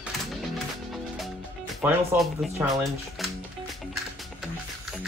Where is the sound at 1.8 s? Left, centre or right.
Centre.